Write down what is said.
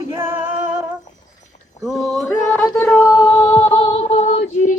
Która drogo dziś.